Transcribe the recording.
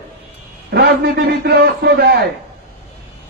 রাজনীতিবিদরা অস্ত্র দেয়।